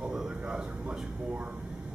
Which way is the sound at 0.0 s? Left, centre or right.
Centre.